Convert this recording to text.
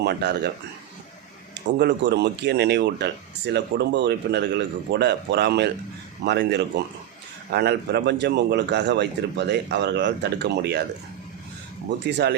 மாட்டார்கள். உங்களுக்கு ஒரு முக்கிய நினைவூட்டல். சில குடும்ப உறுப்பினர்களுக்கு கூட பொறாமை மறைந்திருக்கும். ஆனால் பிரபஞ்சம் உங்களுக்காக வைத்திருப்பதை அவர்களால் தடுக்க முடியாது. புத்திசாலி.